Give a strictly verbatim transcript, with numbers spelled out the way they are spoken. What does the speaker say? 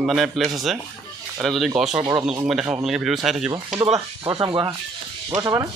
মানে প্লেচ আছে। তাতে যদি গড় চৰ পাৰোঁ, আপোনালোকক মই দেখাম। আপোনালোকে ভিডিঅ' চাই থাকিব। কোনটো ব'লা, গড় চাম গৈ আহা। গড় চাবানে?